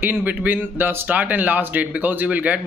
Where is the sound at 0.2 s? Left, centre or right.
Right.